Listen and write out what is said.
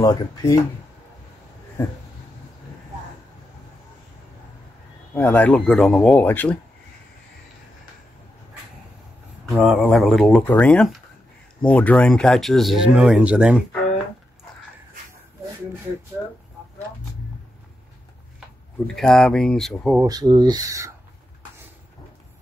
Like a pig. Wow, they look good on the wall, actually. Right, we'll have a little look around. More dream catchers, there's millions of them. Wood carvings of horses.